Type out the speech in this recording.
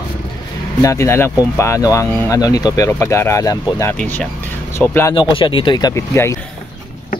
Hindi natin alam kung paano ang ano nito, pero pag-aaralan po natin siya. So plano ko siya dito ikabit guys.